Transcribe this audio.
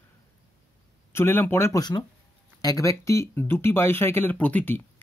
চলে এলাম পরের প্রশ্ন। এক ব্যক্তি দুটি বাইসাইকেলের প্রতিটি